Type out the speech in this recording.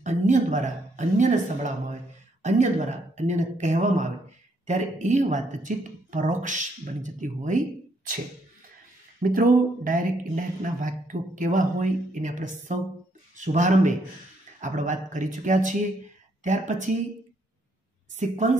અન્ય દ્વારા અન્યને સંભળાવવામાં આવે, અન્ય દ્વારા અન્યને કહેવામાં આવે, ત્યારે એ વાતચીત પરોક્ષ બની જતી હોય છે. મિત્રો, ડાયરેક્ટ ઇનડાયરેક્ટના વાક્યો કેવા હોય એને આપણે સૌ શુભારંભે આપણે વાત કરી ચૂક્યા છીએ. ત્યાર પછી સિક્વન્સ.